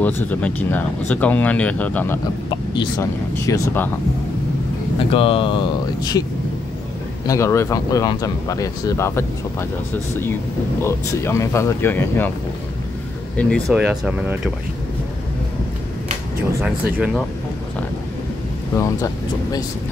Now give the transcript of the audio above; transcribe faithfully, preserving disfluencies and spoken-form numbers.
我是准备进站了，我是公安列车长的二八一三年七月十八号，那个七，那个瑞芳瑞芳站八点四十八分，所拍摄是四一五二次阳明发射九元线服务，连绿色压车门的九百九三四圈钟，在瑞芳站准备。